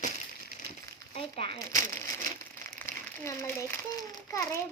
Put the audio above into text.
നമ്മളുടെ കറേ.